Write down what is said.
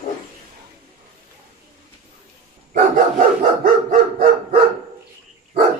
(no speech)